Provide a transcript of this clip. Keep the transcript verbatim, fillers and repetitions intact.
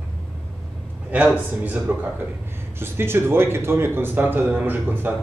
L sam izabrao kakav je. Što se tiče dvojke, to mi je konstanta da ne može konstanta.